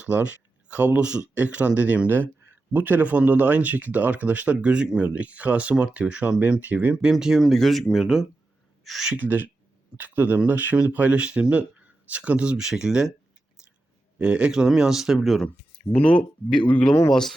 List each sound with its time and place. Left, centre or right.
0.0 s speech: centre
9.1 s speech: right
14.2 s speech: centre
15.9 s speech: centre